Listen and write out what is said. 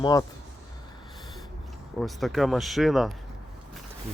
Ось така машина.